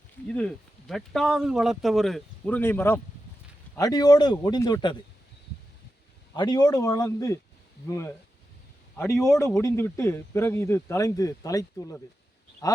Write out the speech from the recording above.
இது வெட்டாது வளர்த்த ஒரு முருங்கை மரம் அடியோடு ஒடிந்து விட்டது. அடியோடு வளர்ந்து அடியோடு ஒடிந்துவிட்டு பிறகு இது தலைத்துள்ளது.